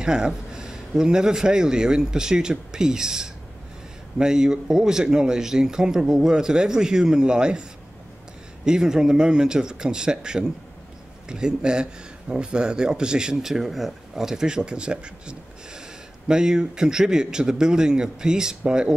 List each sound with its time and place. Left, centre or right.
0.0 s speech: centre
8.6 s speech: centre